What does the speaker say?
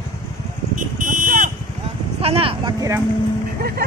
Sana, rakirang.